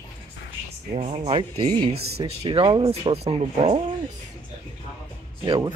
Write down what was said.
Yeah, I like these. $60 for some LeBrons. Yeah, we're